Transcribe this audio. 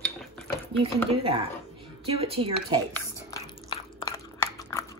You can do that. Do it to your taste.